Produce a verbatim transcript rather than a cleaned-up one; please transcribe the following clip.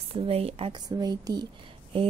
V X V D。